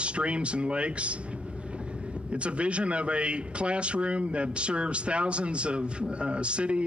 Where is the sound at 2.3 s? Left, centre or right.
Right.